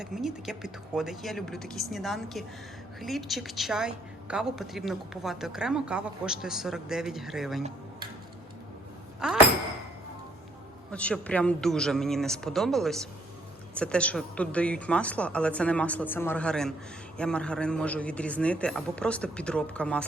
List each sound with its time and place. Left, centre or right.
0.0 s a woman's voice: centre
9.2 s a woman's voice: centre
10.9 s a woman's voice: centre